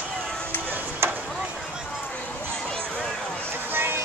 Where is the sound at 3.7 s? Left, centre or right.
Right.